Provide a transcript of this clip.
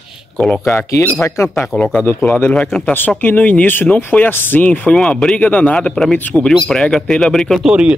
Colocar aqui, ele vai cantar. Colocar do outro lado, ele vai cantar. Só que no início não foi assim. Foi uma briga danada para me descobrir o prego até ele abrir cantoria.